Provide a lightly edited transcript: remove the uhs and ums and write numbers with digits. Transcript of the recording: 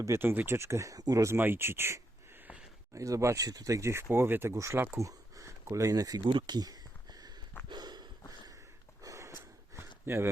Sobie tą wycieczkę urozmaicić. No i zobaczcie, tutaj gdzieś w połowie tego szlaku kolejne figurki. Nie wiem.